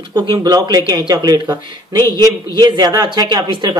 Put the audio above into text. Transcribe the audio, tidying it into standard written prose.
Cooking block लेके आए chocolate का, नहीं, ये ज्यादा अच्छा है कि आप इस तरह।